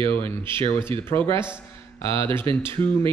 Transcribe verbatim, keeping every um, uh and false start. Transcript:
And share with you the progress. Uh, there's been two major